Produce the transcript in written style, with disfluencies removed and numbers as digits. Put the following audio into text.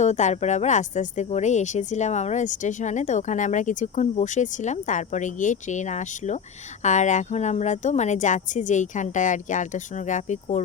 তো তারপর আবার আস্তে আস্তে করে এসেছিলাম আমরা স্টেশনে। তো ওখানে আমরা কিছুক্ষণ বসেছিলাম, তারপরে গিয়ে ট্রেন আসলো। আর এখন আমরা তো মানে যাচ্ছি যেইখানটায় আর কি আলট্রাসোনোগ্রাফি করব।